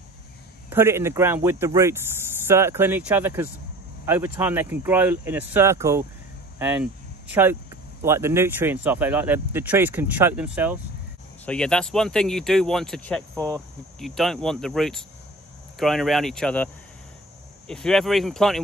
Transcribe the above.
Put it in the ground with the roots circling each other, because over time they can grow in a circle and choke like the nutrients off. The trees can choke themselves. So yeah, that's one thing you do want to check for. You don't want the roots growing around each other. If you're ever even planting